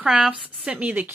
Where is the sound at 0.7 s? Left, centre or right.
Right.